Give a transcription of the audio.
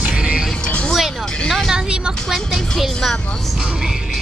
Bueno, no nos dimos cuenta y filmamos.